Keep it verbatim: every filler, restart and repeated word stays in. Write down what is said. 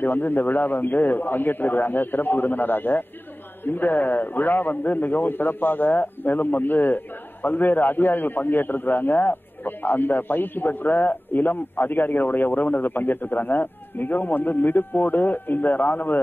வந்து இந்த விழாவை வந்து பங்கேற்றிருக்கிறாங்க சிறப்பு விருந்தினராக. இந்த விழா வந்து மிகவும் சிறப்பாக மேலும் வந்து பல்வேறு அதிகாரிகள் பங்கேற்றிருக்கிறாங்க. அந்த பயிற்சி பெற்ற இளம் அதிகாரிகளுடைய உறவினர்கள் பங்கேற்றிருக்கிறாங்க. மிகவும் வந்து மிடுக்கோடு இந்த ராணுவ.